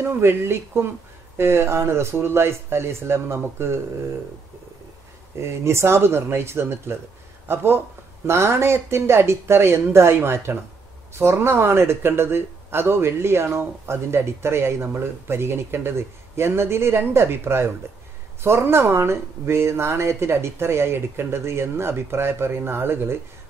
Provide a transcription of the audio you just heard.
വെള്ളിക്കും ആണ് റസൂലുള്ളാഹി സ്വല്ലല്ലാഹി അലൈഹി വസല്ലം നമുക്ക് നിസാബ് നിർണയിച്ചു തന്നിട്ടുള്ളത്. അപ്പോൾ നാണയത്തിന്റെ അടിത്തറ എന്തായി മാറ്റണം? സ്വർണമാണ് എടുക്കേണ്ടത് അതോ വെള്ളിയാണോ അതിന്റെ അടിത്തറയായി നമ്മൾ പരിഗണിക്കേണ്ടത് എന്നതിൽ രണ്ട് അഭിപ്രായമുണ്ട്. സ്വർണമാണ് നാണയത്തിന്റെ അടിത്തറയായി എടുക്കേണ്ടത് എന്ന് അഭിപ്രായം പറയുന്ന ആളുകൾ